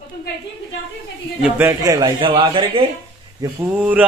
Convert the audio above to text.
ये बैठ गए भाई साहब आकर के, ये पूरा।